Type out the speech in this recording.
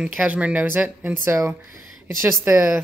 And Kashmere knows it. And so it's just the